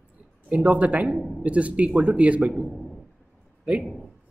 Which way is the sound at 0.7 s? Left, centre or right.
Right.